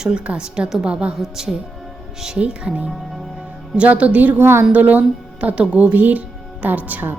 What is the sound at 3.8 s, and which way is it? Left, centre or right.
Speech, right.